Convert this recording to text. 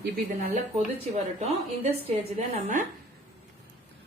இப்போ இது நல்லா கொதிச்சு வரட்டும். இந்த ஸ்டேஜ்ல நம்ம